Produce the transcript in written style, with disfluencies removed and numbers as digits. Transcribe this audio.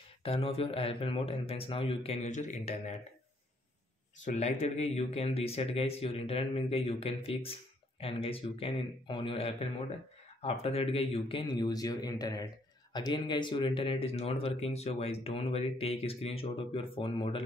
Turn off your airplane mode and friends, now you can use your internet. So like that guys, you can reset guys your internet, means guys you can fix, and guys you can on your airplane mode. After that guys, you can use your internet. Again guys, your internet is not working, so guys don't worry, take a screenshot of your phone model.